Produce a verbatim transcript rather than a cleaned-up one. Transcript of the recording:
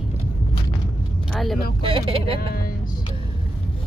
आले बघ. नको ना विरांश.